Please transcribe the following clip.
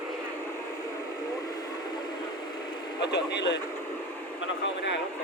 มาจอดนี่เลย มันเอาเข้าไม่ได้แล้ว